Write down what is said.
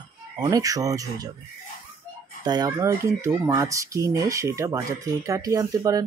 অনেক সহজ হয়ে যাবে। তাই আপনারা কিন্তু মাছ কিনে সেটা বাজার থেকে কাটিয়ে আনতে পারেন।